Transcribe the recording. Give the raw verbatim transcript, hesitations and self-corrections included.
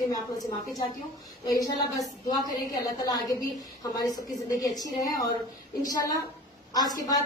मैं आप लोगों से माफी चाहती हूँ। तो इंशाल्लाह बस दुआ करें कि अल्लाह ताला आगे भी हमारी सबकी जिंदगी अच्छी रहे और इंशाल्लाह आज के बाद।